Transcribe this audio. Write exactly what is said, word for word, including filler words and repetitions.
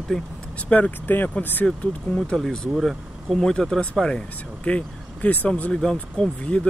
Espero que tenha acontecido tudo com muita lisura, com muita transparência, ok? Porque estamos lidando com vida.